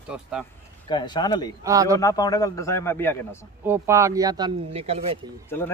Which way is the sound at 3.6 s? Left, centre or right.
Centre.